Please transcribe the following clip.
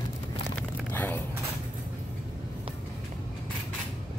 Wow.